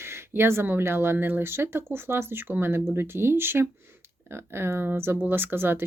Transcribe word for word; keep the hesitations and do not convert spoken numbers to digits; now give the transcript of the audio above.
Я замовляла не лише таку фласочку, у мене будуть і інші. Забула сказати,